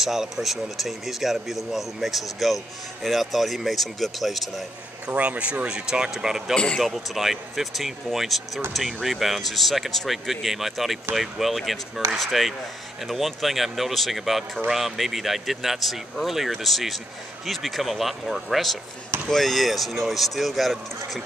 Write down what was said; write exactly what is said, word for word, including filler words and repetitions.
Solid person on the team. He's got to be the one who makes us go, and I thought he made some good plays tonight. Karam Ashur, as you talked about, a double-double tonight, fifteen points, thirteen rebounds, his second straight good game. I thought he played well against Murray State. And the one thing I'm noticing about Karam, maybe that I did not see earlier this season, he's become a lot more aggressive. Well, he is. You know, he's still got to continue.